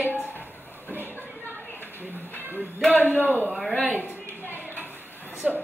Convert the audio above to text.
We done know, alright. So.